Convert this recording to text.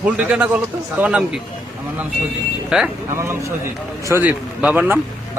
ফুল ঠিকানা বলো তো, তোমার নাম কি? আমার নাম সজীব। হ্যাঁ, আমার নাম সজীব। সজীব, বাবার নাম?